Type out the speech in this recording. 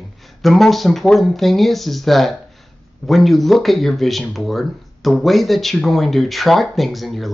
The most important thing is that when you look at your vision board, the way that you're going to attract things in your